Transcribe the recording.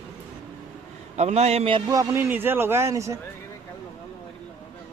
আপোনাৰ এই মেটবোৰ আপুনি নিজে লগাই আনিছে?